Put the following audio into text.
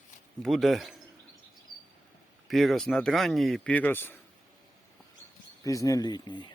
Буде пірос надранній і пірос пізньолітній.